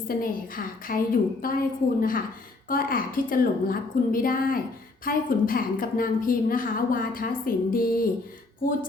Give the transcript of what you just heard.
เสน่ห์ค่ะ ใครอยู่ใกล้คุณนะคะก็แอบที่จะหลงรักคุณไม่ได้ไพ่ขุนแผนกับนางพิมพ์นะคะ วาทศิลป์ดี พูด